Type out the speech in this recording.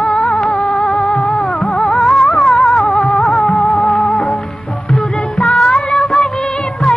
सुर ताल वही।